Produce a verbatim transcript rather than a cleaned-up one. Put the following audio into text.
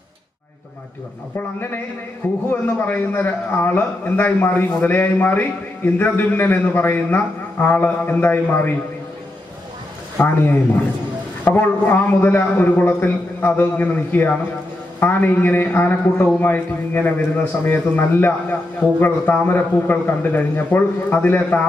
മാറ്റി വരണം. അപ്പോൾ അങ്ങനെ ഹുഹു എന്ന് പറയുന്ന ആള് എന്തായി മാറി? മുതലയായി മാറി. ഇന്ദ്രദ്യുമ്നൻ എന്ന് പറയുന്ന ആള് എന്തായി മാറി? ആനയായി മാറി. അപ്പോൾ ആ മുതല ഒരു കുളത്തിൽ അത് ഇങ്ങനെ നിൽക്കുകയാണ്. ആന ഇങ്ങനെ ആനക്കൂട്ടവുമായിട്ട് ഇങ്ങനെ വരുന്ന സമയത്ത് നല്ല പൂക്കൾ, താമരപ്പൂക്കൾ കണ്ടു കഴിഞ്ഞപ്പോൾ അതിലെ താ